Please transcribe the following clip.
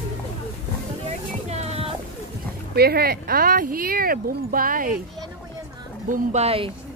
We are here now. We're here. Ah, here, Bombay. Ano ko yan ah? Bombay.